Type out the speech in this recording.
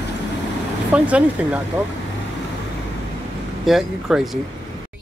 He finds anything, that dog. Yeah, you crazy.